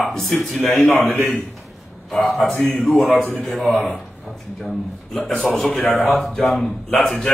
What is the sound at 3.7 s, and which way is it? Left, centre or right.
Speech, left.